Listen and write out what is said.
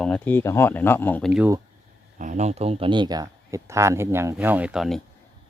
2 ນາທີກໍຮອดแหล้วเนาะหม่องเพิ่นอยู่ น้องทงตอนนี้ก็เฮ็ดทานเฮ็ดหยังพี่น้องไอ้ตอนนี้